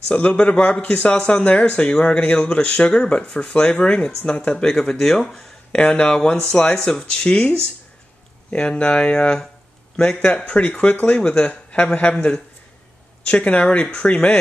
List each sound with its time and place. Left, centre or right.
0.1 s speech: left